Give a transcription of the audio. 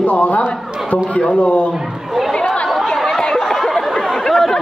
ต่อครับธงเขียวลง